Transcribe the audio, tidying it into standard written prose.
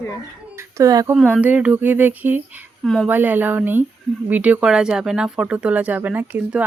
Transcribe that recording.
তো দেখো মন্দিরে ঢুকিয়ে দেখি মোবাইল অ্যালাউ নেই, ভিডিও করা যাবে না, ফটো তোলা যাবে না, কিন্তু।